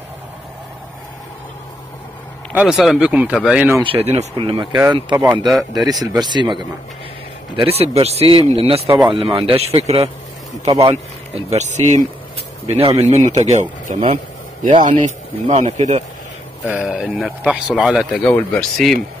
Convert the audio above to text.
أهلا وسهلا بكم متابعينا ومشاهدينا في كل مكان. طبعا ده داريس البرسيم يا جماعة. داريس البرسيم للناس طبعا اللي ما عندهاش فكرة، طبعا البرسيم بنعمل منه تجاوب، تمام؟ يعني من معنى كده انك تحصل على تجاوب برسيم.